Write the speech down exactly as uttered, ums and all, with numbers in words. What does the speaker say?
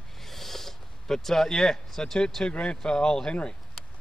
But uh, yeah, so two, two grand for old Henry.